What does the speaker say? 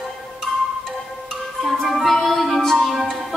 Count a billion sheep.